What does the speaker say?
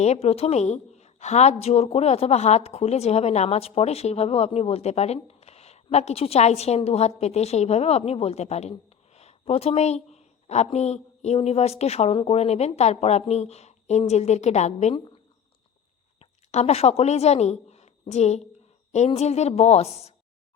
প্রথমেই হাত জোর করে অথবা হাত খুলে যেভাবে নামাজ পড়ে সেইভাবেও আপনি বলতে পারেন, বা কিছু চাইছেন দু হাত পেতে সেইভাবেও আপনি বলতে পারেন। প্রথমেই আপনি ইউনিভার্সকে স্মরণ করে নেবেন, তারপর আপনি এঞ্জেলদেরকে ডাকবেন। আমরা সকলেই জানি যে এঞ্জেলদের বস।